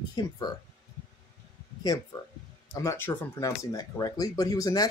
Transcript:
Kaempfer. Kaempfer. I'm not sure if I'm pronouncing that correctly, but he was a